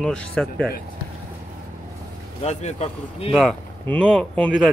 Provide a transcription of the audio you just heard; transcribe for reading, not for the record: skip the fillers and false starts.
0,65. Размер покрупнее. Да, но он, видать,